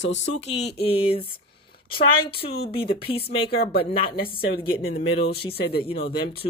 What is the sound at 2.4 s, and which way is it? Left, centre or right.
Speech, left.